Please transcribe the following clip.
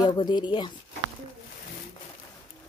को दे रही है।